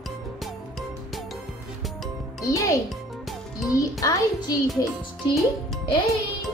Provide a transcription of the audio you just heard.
Eight. E-I-G-H-T, eight.